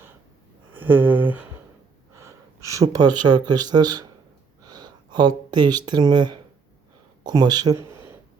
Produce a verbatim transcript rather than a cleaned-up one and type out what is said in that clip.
Ee, şu parça arkadaşlar alt değiştirme kumaşı.